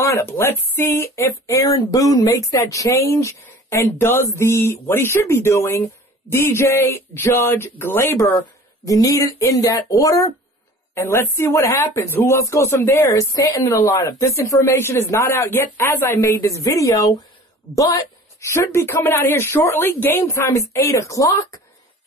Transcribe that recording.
Lineup. Let's see if Aaron Boone makes that change and does what he should be doing. DJ, Judge, Gleyber. You need it in that order. And let's see what happens. Who else goes from there? Is Stanton in the lineup? This information is not out yet as I made this video, but should be coming out here shortly. Game time is 8 o'clock.